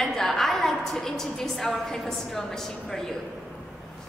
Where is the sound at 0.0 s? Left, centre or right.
Centre.